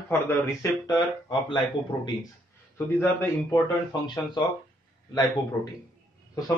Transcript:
For the receptor of lipoproteins. So these are the important functions of lipoprotein. So some